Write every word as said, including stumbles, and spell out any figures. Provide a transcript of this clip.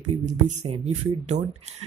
P will be same. If you don't